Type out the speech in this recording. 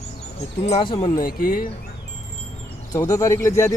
तुम्हाला असं म्हणणं आहे की 14 तारीखला ज्या.